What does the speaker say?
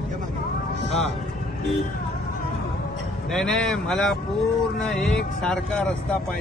हा, नाही नाही, मला पूर्ण एक सारखा रस्ता पाहिजे.